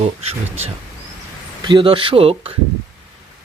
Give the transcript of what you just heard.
শুভেচ্ছা। প্রিয় দর্শক,